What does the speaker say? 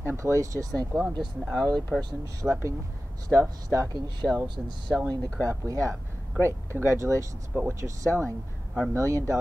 Employees just think, well, I'm just an hourly person schlepping stuff, stocking shelves, and selling the crap we have. Great, congratulations. But what you're selling are $1 million